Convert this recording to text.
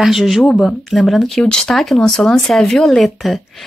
Jujuba, lembrando que o destaque no Insolence é a violeta.